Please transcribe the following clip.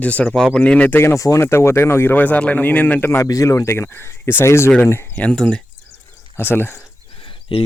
చేస్తాడు పాప. నేనైతే కన్నా ఫోన్ ఎత్తకపోతే కన్నా 20 సార్లు అయినా, నేనేంటంటే నా బిజీలో ఉంటే కన్నా. ఈ సైజు చూడండి ఎంత ఉంది అసలు. ఈ.